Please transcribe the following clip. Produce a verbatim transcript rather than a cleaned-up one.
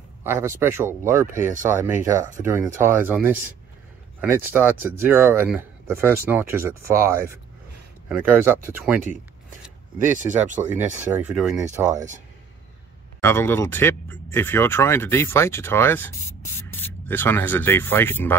I have a special low P S I meter for doing the tyres on this, and it starts at zero and the first notch is at five, and it goes up to twenty. This is absolutely necessary for doing these tyres. Another little tip, if you're trying to deflate your tyres, this one has a deflation button.